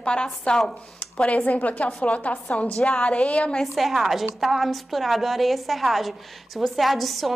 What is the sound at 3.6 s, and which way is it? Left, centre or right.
A woman's voice, centre.